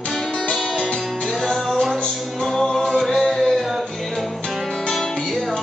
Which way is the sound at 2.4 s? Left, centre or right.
Centre.